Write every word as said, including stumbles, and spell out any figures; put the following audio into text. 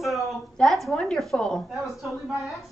So That's wonderful. That was totally by accident.